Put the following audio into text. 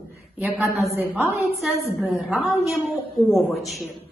яка називається "Збираємо овочі".